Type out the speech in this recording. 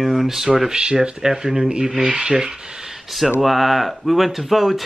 Sort of shift, afternoon, evening shift. So we went to vote.